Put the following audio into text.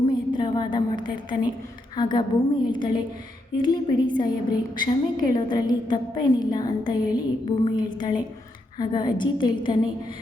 ಭೂಮಿ ಹತ್ರ ವಾದ ಮಾಡ್ತಾ ಇರ್ತಾನೆ. ಆಗ ಭೂಮಿ ಹೇಳ್ತಾಳೆ, ಇರಲಿ ಬಿಡಿ ಸಾಹೇಬ್ರೆ, ಕ್ಷಮೆ ಕೇಳೋದ್ರಲ್ಲಿ ತಪ್ಪೇನಿಲ್ಲ ಅಂತ ಹೇಳಿ ಭೂಮಿ ಹೇಳ್ತಾಳೆ. ಆಗ ಅಜಿತ್ ಹೇಳ್ತಾನೆ.